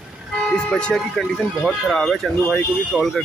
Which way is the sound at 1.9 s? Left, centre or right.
Centre.